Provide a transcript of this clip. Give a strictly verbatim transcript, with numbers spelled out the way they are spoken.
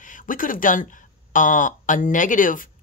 We could have done uh, a negative.